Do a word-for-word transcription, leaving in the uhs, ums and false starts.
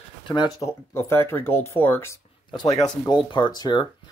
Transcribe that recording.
to match the, the factory gold forks. That's why I got some gold parts here.